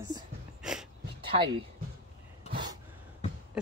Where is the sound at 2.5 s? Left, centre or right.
Centre.